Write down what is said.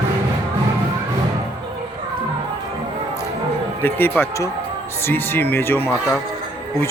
দেখতেই পাচ্ছ শ্রী শ্রী মেজো মাতা পুজো।